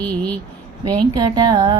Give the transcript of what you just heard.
Venkata.